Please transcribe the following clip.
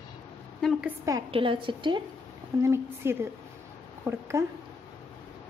നമുക്ക് സ്പാറ്റുല വെച്ചിട്ട് ഒന്ന് മിക്സ് ചെയ്ത് കൊടുക്കാം.